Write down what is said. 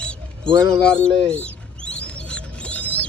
Puedo darle.